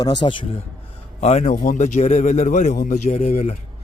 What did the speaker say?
Nasıl açılıyor? Aynı Honda CR-V'ler var ya, Honda CR-V'ler.